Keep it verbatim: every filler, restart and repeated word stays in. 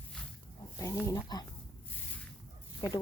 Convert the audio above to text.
ไปนี่เนาะค่ะ ไปดู